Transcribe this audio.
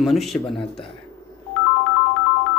मनुष्य बनाता है।